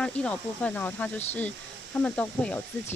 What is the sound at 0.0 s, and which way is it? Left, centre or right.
Speech, centre.